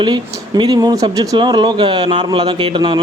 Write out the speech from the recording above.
மீதி மூணு சப்ஜெக்ட்ஸ்லாம் ஓரளவுக்கு நார்மலாக தான் கேட்டிருந்தாங்க.